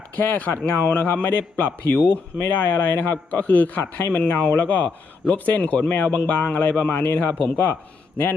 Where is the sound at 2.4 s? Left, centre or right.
Left.